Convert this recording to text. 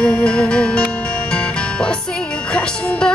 Wanna see you crash and burn.